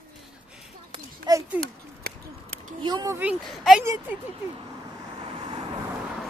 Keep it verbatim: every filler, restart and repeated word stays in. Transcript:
Ej, ty. You moving. Ej, nie, ty, ty, ty.